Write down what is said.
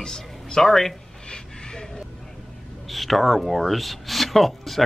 Sorry. Star Wars. So.